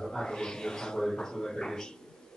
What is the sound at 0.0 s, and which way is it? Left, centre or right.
Speech, centre.